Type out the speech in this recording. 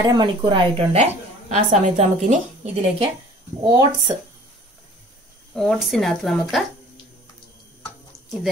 അരമണിക്കൂറായിട്ടുണ്ട്. ആ സമയത്ത് നമുക്കിനി ഇതിലേക്ക് ഓട്സിനകത്ത് നമുക്ക്.